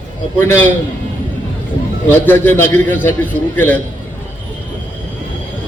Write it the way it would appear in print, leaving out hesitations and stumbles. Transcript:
आपण राज्याच्या नागरिकांसाठी सुरू केल्या.